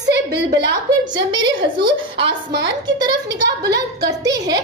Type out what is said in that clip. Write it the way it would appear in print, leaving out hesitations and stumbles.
से बिलबिलाकर जब मेरे हजूर आसमान की तरफ निगाह बुलंद करते हैं।